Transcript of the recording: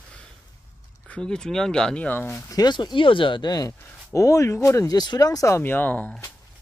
그게 중요한 게 아니야. 계속 이어져야 돼. 5월, 6월은 이제 수량 싸움이야.